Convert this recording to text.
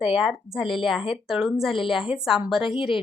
तयार झालेले आहेत, तळून झालेले आहेत, सांबरही रेडी.